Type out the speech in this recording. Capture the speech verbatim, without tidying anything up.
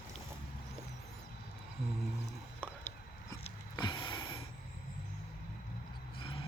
อืม